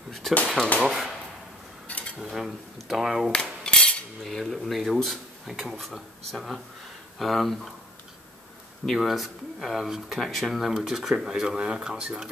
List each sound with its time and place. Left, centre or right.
0.2 s speech: centre
1.9 s a sound: left
2.2 s speech: centre
3.3 s cutlery: centre
4.7 s speech: centre
8.9 s speech: centre